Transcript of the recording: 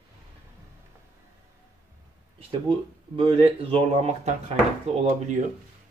İşte bu böyle zorlanmaktan kaynaklı olabiliyor.